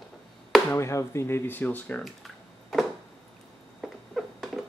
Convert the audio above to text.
Now we have the Navy SEAL Scarab.